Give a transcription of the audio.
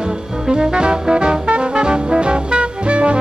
(no speech)